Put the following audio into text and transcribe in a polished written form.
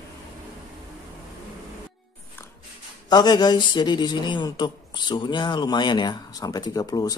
Oke guys, jadi di sini untuk suhunya lumayan ya, sampai 31